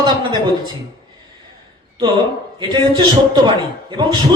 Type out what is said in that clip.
আপনাদের বলছি। তো এটাই হচ্ছে সত্যবাণী এবং।